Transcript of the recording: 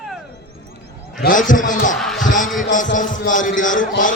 రాచమల్ల శాన్విక శివారెడ్డి గారు.